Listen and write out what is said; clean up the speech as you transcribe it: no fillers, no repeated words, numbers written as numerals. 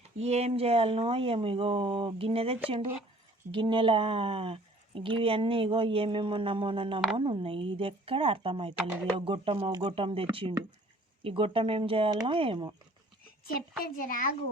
ఏం చేయాలనో ఏమో. ఇగో గిన్నె తెచ్చిండు, గిన్నెల గివి అన్నీ ఇగో ఏమేమో నమూనా నమూనా ఉన్నాయి. ఇది ఎక్కడ అర్థమవుతలేదు. ఇగో గొట్టం గొట్టం తెచ్చిండు, ఈ గొట్టం ఏం చేయాలనో ఏమో. చెప్తే జరాగు.